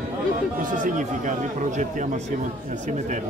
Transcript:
Cosa significa riprogettiamo assieme Terni?